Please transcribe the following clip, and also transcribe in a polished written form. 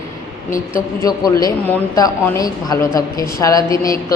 নিত্য পুজো করলে মনটা অনেক ভালো থাকে সারাদিনে।